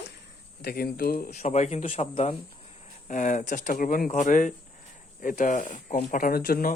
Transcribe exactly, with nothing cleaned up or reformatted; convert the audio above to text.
এটা কিন্তু সবাই কিন্তু সাবধান, চেষ্টা করবেন ঘরে এটা কম পাঠানোর জন্য।